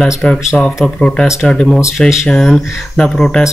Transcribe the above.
Aspects of the protest or demonstration. The protest.